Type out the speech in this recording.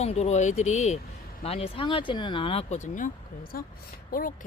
정도로 애들이 많이 상하지는 않았거든요. 그래서 이렇게.